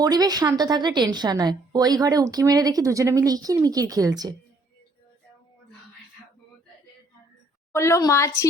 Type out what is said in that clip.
পরিবেশ শান্ত থাকলে টেনশন হয়। ওই ঘরে উকি মেরে দেখি দুজনে মিলে ইকির মিকির খেলছে। বললো মাছি।